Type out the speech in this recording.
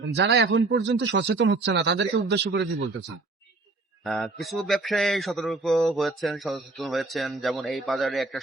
যারা এখন পর্যন্ত সচেতন হচ্ছে না তাদেরকে উদ্দেশ্য করে কি বলতে চান? কিছু ব্যবসায়ী সতর্ক হয়েছেন, সচেতন হয়েছেন। যেমন এই বাজারে একটা।